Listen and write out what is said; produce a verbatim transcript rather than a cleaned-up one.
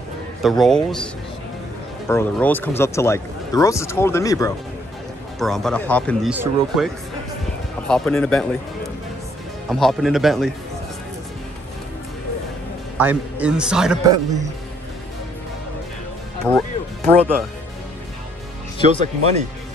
The Rolls, bro, the Rolls comes up to like, the Rolls is taller than me, bro. Bro, I'm about to hop in these two real quick. I'm hopping in a Bentley. I'm hopping in a Bentley. I'm inside a Bentley. Bro, brother, feels like money.